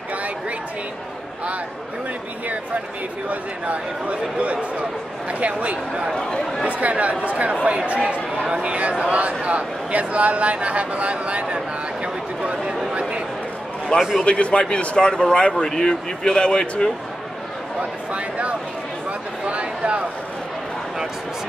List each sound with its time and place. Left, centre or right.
0.1 s a sound: right
2.4 s speech: right
6.1 s speech: left
6.7 s speech: right
8.5 s speech: right
13.9 s speech: left
19.4 s a sound: right